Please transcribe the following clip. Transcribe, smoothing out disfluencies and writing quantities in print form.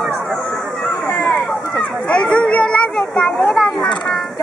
Él subió las escaleras, mamá.